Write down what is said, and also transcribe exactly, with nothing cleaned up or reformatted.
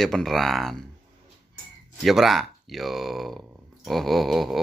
Beneran. Ya, Pra. Yo. Oh, oh, oh, oh.